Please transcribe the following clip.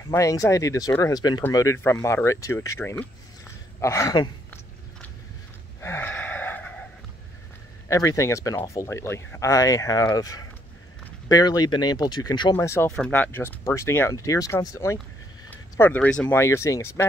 My anxiety disorder has been promoted from moderate to extreme. Everything has been awful lately. I have barely been able to control myself from not just bursting out into tears constantly. It's part of the reason why you're seeing a